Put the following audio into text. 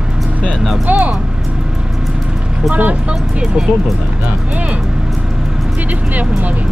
そうやな。うん。辛さオッケーね。ほとんどないな。うん。いいですね、ほんまに。